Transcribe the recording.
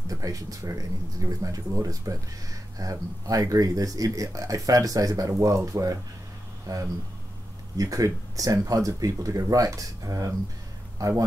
The patience for anything to do with magical orders. But I agree. I fantasize about a world where you could send pods of people to go, right, I want